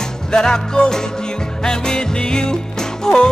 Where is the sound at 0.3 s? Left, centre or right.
Centre.